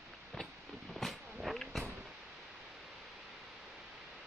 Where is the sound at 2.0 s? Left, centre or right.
Centre.